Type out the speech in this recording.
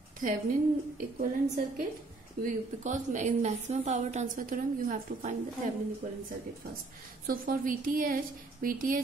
Thevenin equivalent circuit, because in maximum power transfer theorem you have to find the Thevenin equivalent circuit first. So for VTH